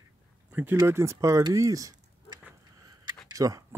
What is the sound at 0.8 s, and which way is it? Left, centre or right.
Speech, right.